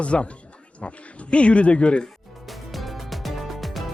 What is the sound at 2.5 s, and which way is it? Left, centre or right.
Music, centre.